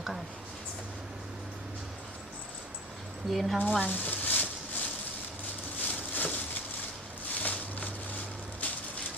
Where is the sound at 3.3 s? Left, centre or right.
Centre.